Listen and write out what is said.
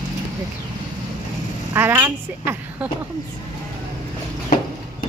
आराम से आराम से।